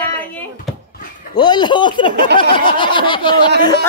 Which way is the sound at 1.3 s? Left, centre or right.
Centre.